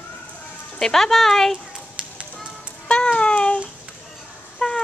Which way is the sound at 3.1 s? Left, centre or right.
Left.